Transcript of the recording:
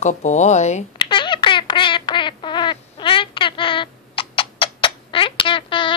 Good boy.